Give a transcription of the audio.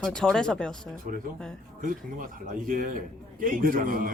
저 절에서 배웠어요. 절에서? 네. 그래서 동네마다 달라. 이게 게임 조계종이었나요?